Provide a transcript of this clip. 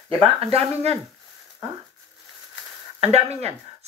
Diba? Ang dami niyan. Huh? Ang dami niyan.